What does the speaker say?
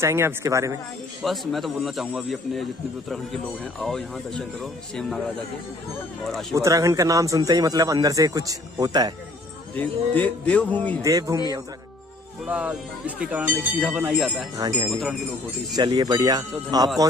चाहेंगे आप इसके बारे में? बस मैं तो बोलना चाहूँगा अभी अपने जितने भी उत्तराखंड के लोग हैं, आओ यहाँ दर्शन करो सेम नागराजा के और आशीर्वाद। उत्तराखंड का नाम सुनते ही मतलब अंदर से कुछ होता है। देवभूमि है। देवभूमि है उत्तराखंड। थोड़ा इसके कारण एक सीधापन ही आता है। हाँ जी, हाँ जी। उत्तराखंड के लोग होते हैं। चलिए बढ़िया। तो आप कौन?